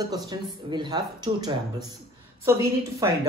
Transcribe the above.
The questions will have two triangles. So we need to find